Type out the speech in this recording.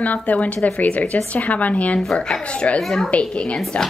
Milk that went to the freezer just to have on hand for extras and baking.